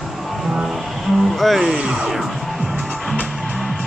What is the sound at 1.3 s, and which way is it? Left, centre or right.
Speech, centre.